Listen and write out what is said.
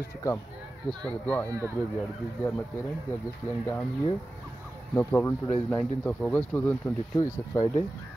Used to come just for a dua in the graveyard. They are my parents. They are just laying down here. No problem. Today is 19th of August 2022. It's a Friday.